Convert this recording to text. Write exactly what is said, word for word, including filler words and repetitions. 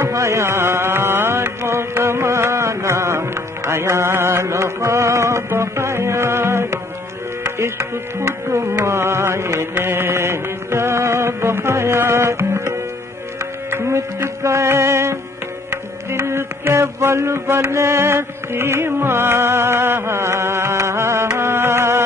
ख़याल, वो ज़माना ख़याल ख्वाब ख़याल, इश्क खुद मायने हिजाब ख़याल। मिट गए दिल के बलबले सीमा।